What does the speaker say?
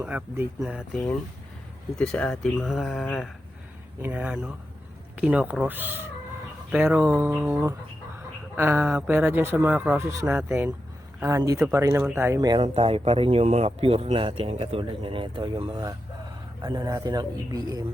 Update natin dito sa ating mga inaano, kinokross. Pero pera dyan sa mga crosses natin, andito pa rin naman tayo, meron tayo pa rin yung mga pure natin, katulad niya nito, yung mga ano natin ng EBM.